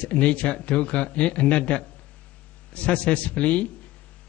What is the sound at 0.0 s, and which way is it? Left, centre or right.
A man's voice, left.